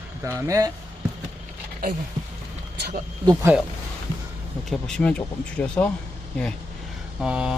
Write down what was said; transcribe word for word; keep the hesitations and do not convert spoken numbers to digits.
그 다음에 아이고, 차가 높아요. 이렇게 보시면 조금 줄여서, 예, 어,